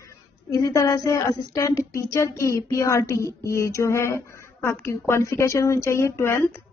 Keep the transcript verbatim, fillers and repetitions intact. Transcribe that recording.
इसी तरह से असिस्टेंट टीचर की P R T ये जो है आपकी क्वालिफिकेशन होनी चाहिए ट्वेल्थ।